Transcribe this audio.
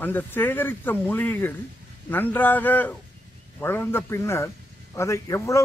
அந்த சேகரித்த மூலிகைகள் நன்றாக வளர்ந்த பின்னர் அதை எவ்வளவு